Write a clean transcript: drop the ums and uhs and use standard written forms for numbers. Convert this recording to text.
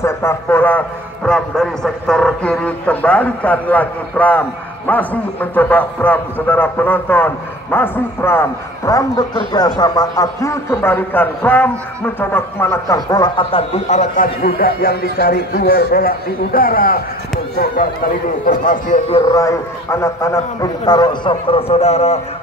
Sepak bola Pram dari sektor kiri, kembalikan lagi Pram, masih mencoba Pram, saudara penonton, masih Pram, Pram bekerja sama Akil, kembalikan Pram, mencoba kemanakah bola akan diarahkan, Yuda yang dicari, duel bola di udara, mencoba kali ini berhasil diraih anak-anak Bintaro Soccer, saudara.